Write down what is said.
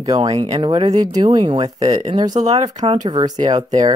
Going and what are they doing with it? And there's a lot of controversy out there.